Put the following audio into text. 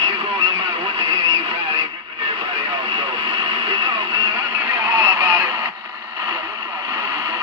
You go, no matter what the hell you buy, they ripping everybody off. So it's all good. I'll give you a holler about it. Yeah, no problem, baby.